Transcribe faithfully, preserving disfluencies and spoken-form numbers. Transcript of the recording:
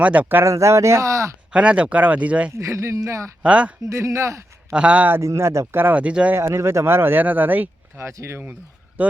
તમારા ધબકારા નતા વધ્યા? હના ધબકારા વધી જાય? દિનના. હા. દિનના. હા, દિનના ધબકારા વધી જાય. અનિલભાઈ, તમારે વધ્યા નતા નહીં? થાચી રહ્યો હું તો. તો.